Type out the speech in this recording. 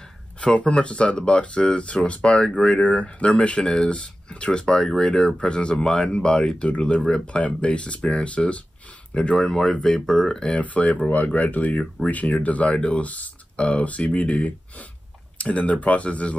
So pretty much inside the box is to inspire greater, their mission is to inspire greater presence of mind and body through delivery of plant-based experiences. Enjoy more vapor and flavor while gradually reaching your desired dose of CBD. And then their process is